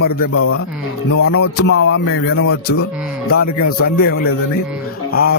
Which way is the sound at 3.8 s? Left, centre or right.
Left.